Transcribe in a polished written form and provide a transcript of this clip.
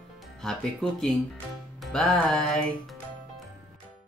Happy cooking! Bye!